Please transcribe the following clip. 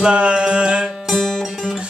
Fly.